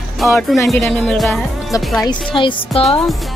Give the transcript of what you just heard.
और 299 में मिल रहा है। मतलब प्राइस था इसका।